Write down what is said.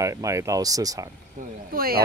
卖到市场。对啊。对。